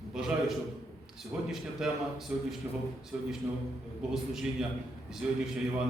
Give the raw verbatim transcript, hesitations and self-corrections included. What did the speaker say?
Бажаю, щоб сьогоднішня тема сьогоднішнього, сьогоднішнього богослужіння і сьогоднішнього Євангелія.